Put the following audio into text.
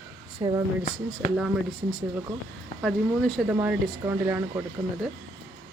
സേവാ medicines. എല്ലാ മെഡിസിൻസുകൾക്കും 13% ഡിസ്കൗണ്ടിലാണ് കൊടുക്കുന്നത്.